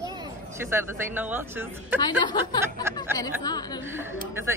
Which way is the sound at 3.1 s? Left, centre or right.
Centre.